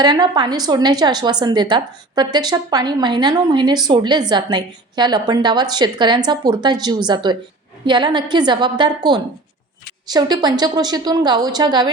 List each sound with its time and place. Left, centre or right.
0.0 s a woman's voice: centre